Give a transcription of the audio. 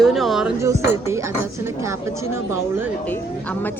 Orange juice കിട്ടി, അച്ചാച്ചന് കാപ്പച്ചിനോ bowl കിട്ടി, അമ്മച്ചി.